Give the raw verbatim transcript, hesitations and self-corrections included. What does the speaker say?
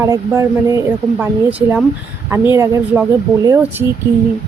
আরেকবার মানে এরকম বানিয়েছিলাম, আমি এর আগের ভ্লগে বলেওছি কি।